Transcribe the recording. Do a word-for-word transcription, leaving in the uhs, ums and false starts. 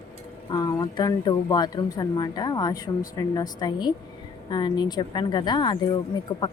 మొత్తం two bathrooms అనమాట. Washrooms రెండు వస్తాయి. నేను చెప్పాను కదా, అది మీకు.